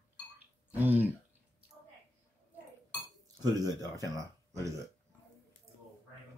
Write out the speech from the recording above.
Really good though, I can't lie. Really good.